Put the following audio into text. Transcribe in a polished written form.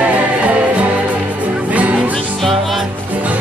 Maybe it's starlight.